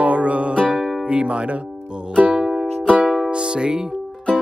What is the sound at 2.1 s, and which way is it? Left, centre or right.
Music, right.